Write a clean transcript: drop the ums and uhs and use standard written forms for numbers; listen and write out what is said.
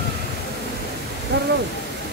Carlos.